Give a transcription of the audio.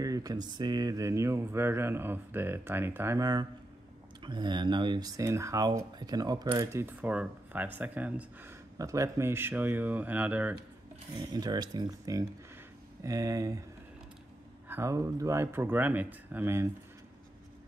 Here you can see the new version of the TinyTimer. And now you've seen how I can operate it for 5 seconds. But let me show you another interesting thing. How do I program it? I mean,